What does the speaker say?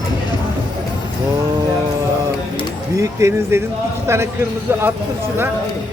Oo, büyük deniz dedin, iki tane kırmızı attım şuna.